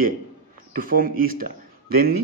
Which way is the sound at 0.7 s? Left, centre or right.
Right.